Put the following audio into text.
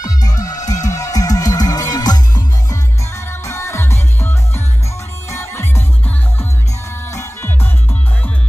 (no speech)